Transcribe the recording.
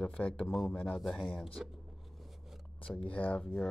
Affect the movement of the hands. So you have your